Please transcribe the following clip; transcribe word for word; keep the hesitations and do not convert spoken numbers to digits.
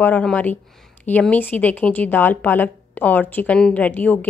और हमारी यम्मी सी देखें जी दाल पालक और चिकन रेडी हो गया।